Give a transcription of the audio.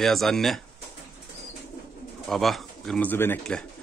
Beyaz anne, baba kırmızı benekli.